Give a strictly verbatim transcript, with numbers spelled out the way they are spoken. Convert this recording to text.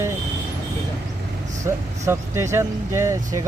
स सबस्टेशन जे शेगाव.